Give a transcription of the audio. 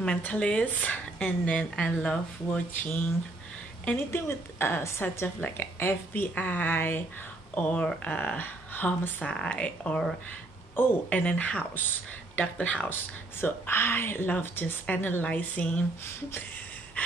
Mentalist, and then I love watching anything with such of like a FBI or a homicide or, oh, and then House, Dr. House. So I love just analyzing.